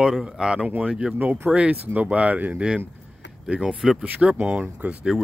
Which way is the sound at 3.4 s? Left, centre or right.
Centre.